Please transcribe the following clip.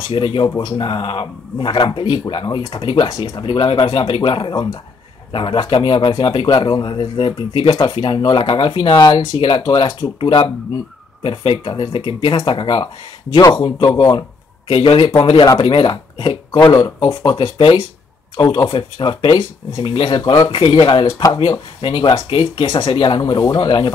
Considere yo pues una gran película, ¿no? Y esta película sí, esta película me parece una película redonda. La verdad es que a mí me parece una película redonda, desde el principio hasta el final, no la caga al final, sigue toda la estructura perfecta, desde que empieza hasta que acaba. Yo, junto con, que yo pondría la primera, Color of Outer Space, Out of Space, en inglés el color que llega del espacio, de Nicolas Cage, que esa sería la número 1 del año.